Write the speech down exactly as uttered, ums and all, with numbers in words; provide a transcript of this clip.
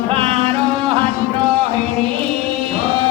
ఊర్ధ్వారోహద్రోహిణీ.